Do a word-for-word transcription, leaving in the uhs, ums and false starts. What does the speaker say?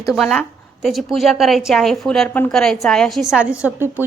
तुम्हाला त्याची पूजा करायची आहे, फुल अर्पण करायचं आहे. अशी साधी सोपी पूजा.